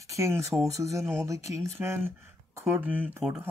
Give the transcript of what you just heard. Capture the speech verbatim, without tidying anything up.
King's horses and all the king's men couldn't put.